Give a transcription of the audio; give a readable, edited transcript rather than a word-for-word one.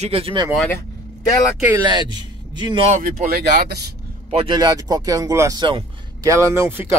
GB de memória, tela QLED de 9 polegadas, pode olhar de qualquer angulação que ela não fica